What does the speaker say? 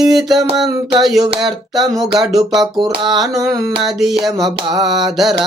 జీవితమంతయు వ్యర్థము గడుపకు రానున్నది యమ బాధర.